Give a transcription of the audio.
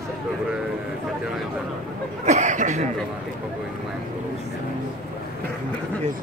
Pure effettivamente poco in un angolo.